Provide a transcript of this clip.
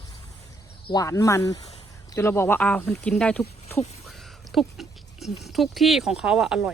หวานมัน จนเราบอกว่าอ้าวมันกินได้ทุกที่ของเขาอะอร่อย